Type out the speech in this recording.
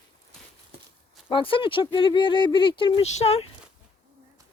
Baksana çöpleri bir araya biriktirmişler.